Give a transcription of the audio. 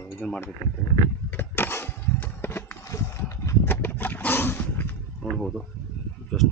ಇದನ್ನು ಮಾಡಬೇಕಂತೇಳಿ ನೋಡ್ಬೋದು. ಜಸ್ಟ್.